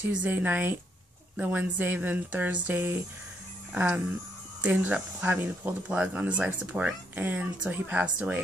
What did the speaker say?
Tuesday night, the Wednesday, then Thursday, they ended up having to pull the plug on his life support, and so he passed away.